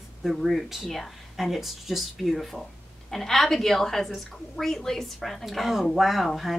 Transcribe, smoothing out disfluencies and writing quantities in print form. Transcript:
the root. Yeah. And it's just beautiful. And Abigail has this great lace front again. Oh, wow, honey.